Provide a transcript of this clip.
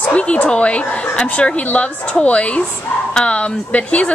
Squeaky toy. I'm sure he loves toys, but he's a